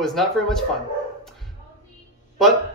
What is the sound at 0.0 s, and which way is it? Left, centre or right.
Speech, centre.